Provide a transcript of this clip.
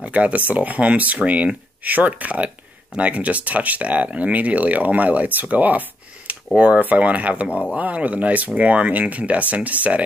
I've got this little home screen shortcut, and I can just touch that, and immediately all my lights will go off. Or if I want to have them all on with a nice warm incandescent setting,